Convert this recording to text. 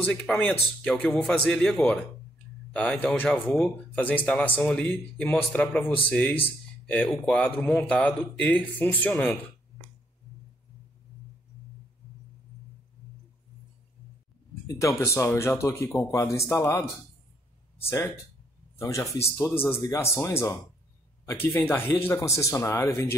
Equipamentos, que é o que eu vou fazer ali agora. Tá? Então eu já vou fazer a instalação ali e mostrar para vocês o quadro montado e funcionando. Então, pessoal, eu já estou aqui com o quadro instalado, certo? Então já fiz todas as ligações, ó. Aqui vem da rede da concessionária, vem